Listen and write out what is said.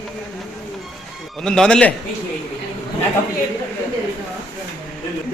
ഒന്നും തോന്നല്ലേ?